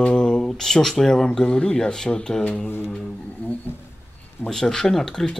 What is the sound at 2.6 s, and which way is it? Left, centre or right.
Speech, left.